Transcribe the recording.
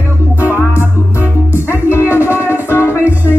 Preocupado. É que agora só penso em